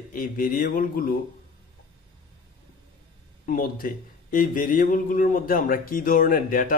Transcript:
এই ভেরিয়েবলগুলোর মধ্যে আমরা কি ধরনের ডেটা